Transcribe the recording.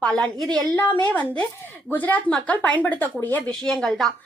பலன். இது எல்லாமே வந்து குஜராத் மக்கள் பயன்படுத்தக்கூடிய விஷயங்கள் தான்.